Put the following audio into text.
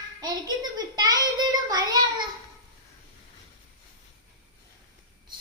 എനിക്കിത് മിഠായി ഇതിയുടെ മഴയാണല്ലോ.